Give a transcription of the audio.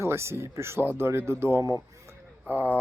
І пішла далі додому. А